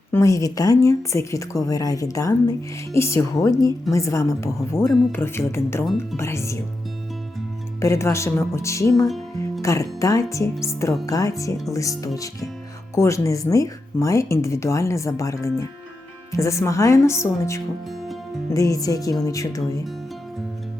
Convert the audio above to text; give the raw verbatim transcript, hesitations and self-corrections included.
Мої вітання, це Квітковий рай від Анни, і сьогодні ми з вами поговоримо про філодендрон Бразил. Перед вашими очима картаті, строкаті листочки. Кожний з них має індивідуальне забарвлення. Засмагає на сонечку. Дивіться, які вони чудові.